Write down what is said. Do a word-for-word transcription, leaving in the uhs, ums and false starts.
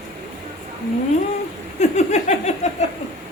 Mm.